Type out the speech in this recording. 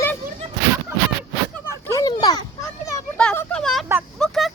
Burada bir kaka var. Kaka var. Gelin bak. Kankiler, burada Bak. kaka var. Bak bu kaka.